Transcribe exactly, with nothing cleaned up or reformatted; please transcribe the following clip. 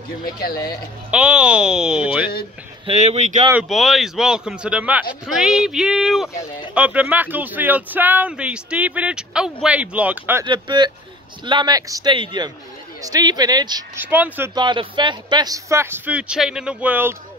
Oh, here we go, boys. Welcome to the match preview of the Macclesfield Town v Stevenage away vlog at the B Lamex Stadium. Stevenage, sponsored by the fe best fast food chain in the world,